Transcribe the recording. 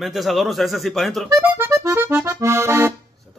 Es adorno, se hace así para adentro.